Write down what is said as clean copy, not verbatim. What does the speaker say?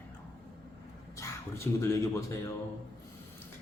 자, 우리 친구들 여기 보세요.